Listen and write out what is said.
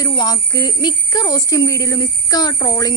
ഒരു വാക്ക് മിക്ക റോസ്റ്റിംഗ് വീഡിയോയിലും മിക്ക ട്രോളിംഗ്.